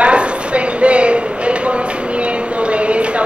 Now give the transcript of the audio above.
Va a suspender el conocimiento de esta.